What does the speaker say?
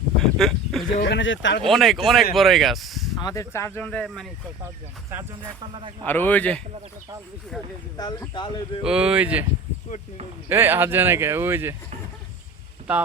ওই যে ওখানে যে তাল অনেক অনেক বড় গাছ। আমাদের চারজন রে, মানে চারজন এক পাল্লা রাখলে, আর ওই যে এক পাল্লা রাখলে তাল বেশি। ওই যে এই হাত জানা কে, ওই যে।